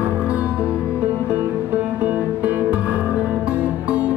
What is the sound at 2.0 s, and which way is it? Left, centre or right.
Music, centre.